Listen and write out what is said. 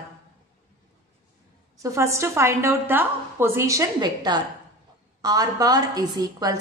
So first to find out the position vector. R bar is equals